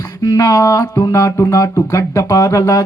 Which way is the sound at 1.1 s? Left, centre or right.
Left.